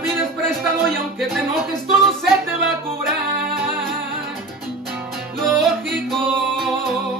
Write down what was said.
Pides prestado y aunque te enojes todo se te va a cobrar. Lógico.